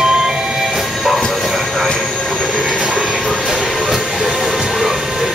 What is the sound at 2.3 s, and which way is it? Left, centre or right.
Train, left.